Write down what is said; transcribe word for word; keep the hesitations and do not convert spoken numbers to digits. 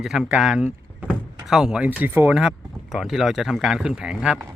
จะทำการ เข้าหัว เอ็ม ซี โฟร์ นะครับ ก่อนที่เราจะทำการขึ้นแผงครับ